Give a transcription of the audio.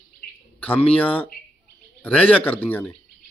خامیاں رہ جا کردیاں نیں۔